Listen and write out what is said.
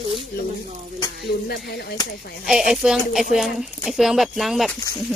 ลุ้นแบบให้น้อยใส่ไฟ ไอเฟืองแบบนั่งแบบ